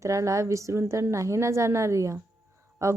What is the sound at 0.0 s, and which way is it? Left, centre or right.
A woman's voice, right.